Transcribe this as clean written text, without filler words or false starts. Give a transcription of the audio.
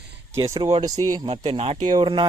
ಕೆಸರು ಒಡೆಸಿ ಮತ್ತು ನಾಟಿಯವ್ರನ್ನ.